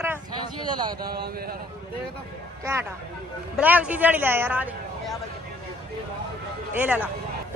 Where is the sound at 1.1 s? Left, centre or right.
Right.